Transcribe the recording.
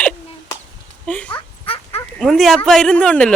முந்தி அப்பா இருந்தோண்டല്ലോ.